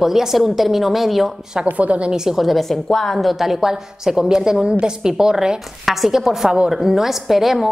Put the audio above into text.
Podría ser un término medio, saco fotos de mis hijos de vez en cuando, tal y cual, se convierte en un despiporre. Así que, por favor, no esperemos.